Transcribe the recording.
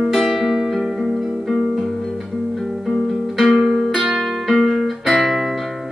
(no speech)